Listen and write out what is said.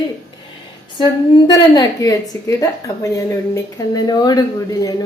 സുന്ദരനാക്കി വെച്ചിട്ട്. അപ്പൊ ഞാൻ ഉണ്ണിക്കണ്ണനോട് കൂടി ഞാൻ.